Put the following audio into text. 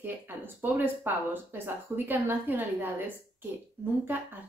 Que a los pobres pavos les adjudican nacionalidades que nunca